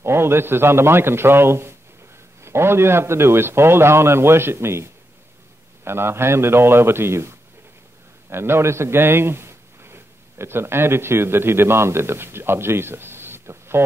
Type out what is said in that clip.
All this is under my control. All you have to do is fall down and worship me, and I'll hand it all over to you. And notice again, it's an attitude that he demanded of Jesus, to fall.